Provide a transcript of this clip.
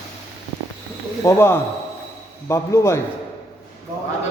বাবা, বাবলু ভাই।